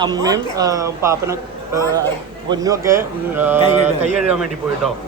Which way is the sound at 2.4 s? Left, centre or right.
Centre.